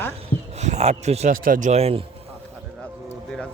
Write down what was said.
8 fit রাস্তা joint.